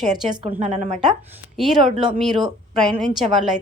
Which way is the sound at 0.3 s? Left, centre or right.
Right.